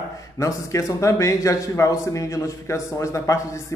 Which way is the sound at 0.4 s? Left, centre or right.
Left.